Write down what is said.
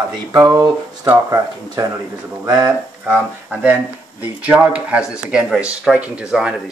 The bowl, Starcrack internally visible there. And then the jug has this, again, very striking design of these